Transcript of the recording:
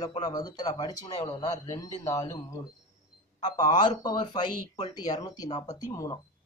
போனால் வகுத்தல படிச்சிங்கன்னா எவ்வளோனா 2 4 3. அப்போ r power 5 equal to 243.